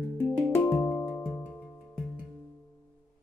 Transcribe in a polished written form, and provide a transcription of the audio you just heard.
(no speech)